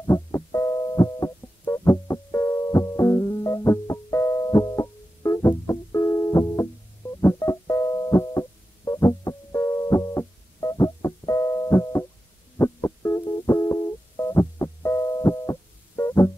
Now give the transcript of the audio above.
(no speech)